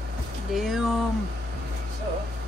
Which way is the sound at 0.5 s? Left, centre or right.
Centre.